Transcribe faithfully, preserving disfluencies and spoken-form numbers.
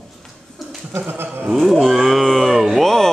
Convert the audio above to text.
Ooh, whoa.